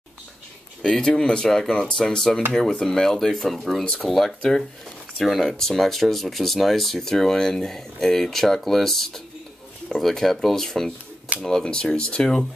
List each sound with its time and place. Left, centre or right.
0.8 s speech: centre
5.1 s speech: centre
11.3 s speech: right
11.6 s speech: centre